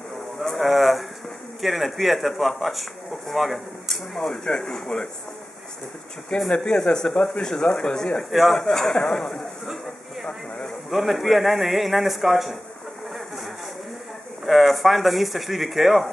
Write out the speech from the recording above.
Kateri ne pijete, pa pač Bog pomagaj. Malo čaj tu poleg. Če kateri ne pijete, ste pač prišli zaradi poezije. Ja. Kdor ne pije, naj ne je in naj ne skače. Fajn, da niste šli v Ikeo.